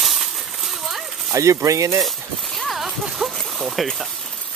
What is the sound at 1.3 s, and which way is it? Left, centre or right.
Speech, right.